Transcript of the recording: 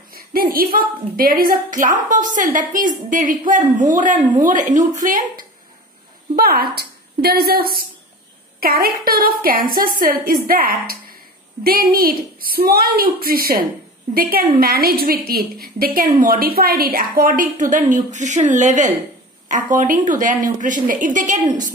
Then if there is a clump of cell, that means they require more and more nutrient. But there is a character of cancer cell is that they need small nutrition. They can manage with it. They can modify it according to the nutrition level. According to their nutrition level. If they get